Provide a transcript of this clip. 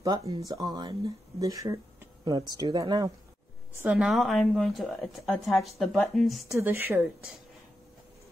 Buttons on the shirt. Let's do that now. So now I'm going to attach the buttons to the shirt.